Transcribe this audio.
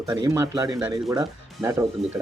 తను ఏం మాట్లాడిండు అనేది కూడా మ్యాటర్ అవుతుంది ఇక్కడ.